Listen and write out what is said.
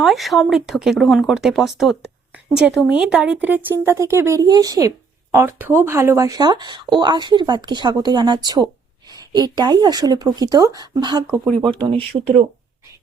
সমৃদ্ধকে গ্রহণ করতে প্রস্তুত, যে তুমি দারিদ্র্যের চিন্তা থেকে বেরিয়ে এসে অর্থ, ভালোবাসা ও আশীর্বাদকে স্বাগত জানাচ্ছ। এটাই আসলে প্রকৃত ভাগ্য পরিবর্তনের সূত্র।